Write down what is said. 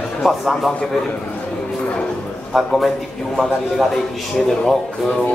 Passando anche per argomenti più magari legati ai cliché del rock.